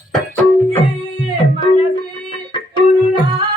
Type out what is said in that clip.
ஏ மனசு ஒரு.